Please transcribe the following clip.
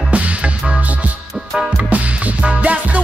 That's the